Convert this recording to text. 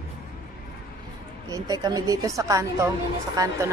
Hintay kami dito sa kanto. Sa kanto.